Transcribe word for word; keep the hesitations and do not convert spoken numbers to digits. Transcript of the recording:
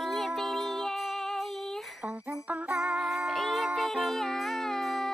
Yippee-yay. Yippee-yay.